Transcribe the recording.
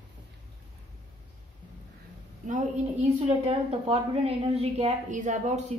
Now in insulator, the forbidden energy gap is about